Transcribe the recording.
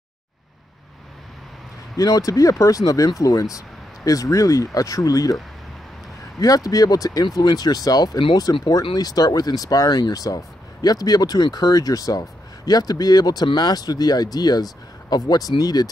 You know, to be a person of influence is really a true leader. You have to be able to influence yourself, and most importantly, start with inspiring yourself. You have to be able to encourage yourself. You have to be able to master the ideas of what's needed.